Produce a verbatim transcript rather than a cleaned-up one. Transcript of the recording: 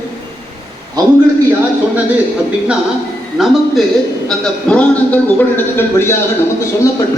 அவங்களுக்கு யார் சொன்னது அப்படின்னா, நமக்கு அந்த புராணங்கள் உபநிடதங்கள் வழியாக நமக்கு சொல்லப்பட்ட.